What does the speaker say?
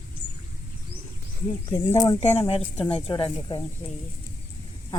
కింద ఉంటేనే మెరుస్తున్నాయి చూడండి ఫ్రెండ్స్ ఇవి.